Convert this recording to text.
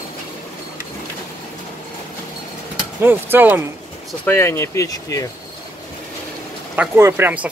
Ну, в целом, состояние печки такое прям совсем.